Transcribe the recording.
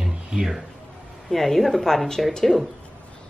In here. Yeah, you have a potty chair too.